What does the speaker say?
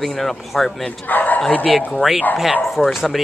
In an apartment. He'd be a great pet for somebody.